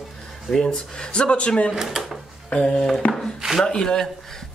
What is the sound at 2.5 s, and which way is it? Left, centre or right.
A man's voice, centre.